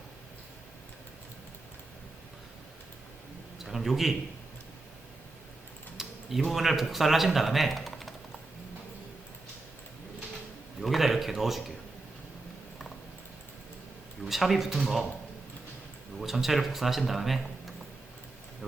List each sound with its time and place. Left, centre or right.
3.6 s speech: centre
6.0 s speech: centre
10.8 s speech: centre
14.3 s speech: centre
16.2 s speech: centre